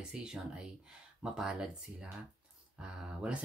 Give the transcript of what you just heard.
Ay mapalad sila. Wala.